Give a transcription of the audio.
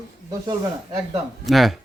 দোষ চলবে না, একদম। হ্যাঁ।